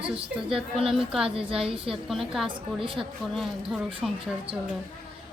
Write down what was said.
সুস্থ, যতক্ষণ আমি কাজে যাই, সেতক্ষণে কাজ করি, সেতক্ষণে ধরো সংসার চলে।